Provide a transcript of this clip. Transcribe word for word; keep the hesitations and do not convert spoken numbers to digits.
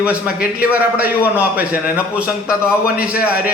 દિવસમાં કેટલી વાર આપણા યુવાનો આપે છે? અને નપુંસકતા તો આવવાની છે. અરે.